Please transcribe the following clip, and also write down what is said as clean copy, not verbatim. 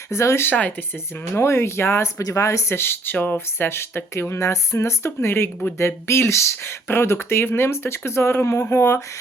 Залишайтеся зі мною. Я сподіваюся, що все ж таки у нас наступний рік буде більш продуктивним з точки зору мого.